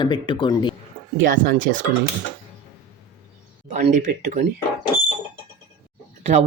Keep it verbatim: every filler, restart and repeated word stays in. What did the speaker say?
పెట్టుకోండి. Gas on చేసుకొని బాండి పెట్టుకొని రవ్వ.